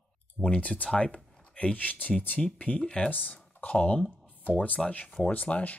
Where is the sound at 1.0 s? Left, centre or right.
Left.